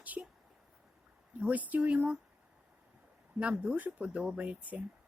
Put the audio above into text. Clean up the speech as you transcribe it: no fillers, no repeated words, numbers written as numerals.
Гостюємо. Нам дуже подобається.